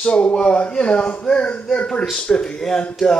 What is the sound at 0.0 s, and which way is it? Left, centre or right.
Speech, left.